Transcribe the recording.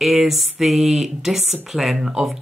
is the discipline of